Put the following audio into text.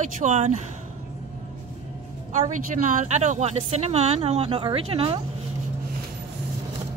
Which one? Original. I don't want the cinnamon. I want the original.